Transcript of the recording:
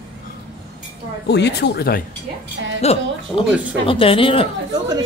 Oh, you talk today? Yeah. Look, Always talk. I'm down here, look.